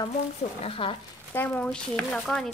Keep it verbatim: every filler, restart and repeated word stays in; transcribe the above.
มะม่วงสุกนะคะ แตงโมชิ้นแล้วก็อันนี้